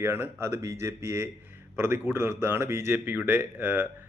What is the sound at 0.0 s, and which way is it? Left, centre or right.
A man's voice, right.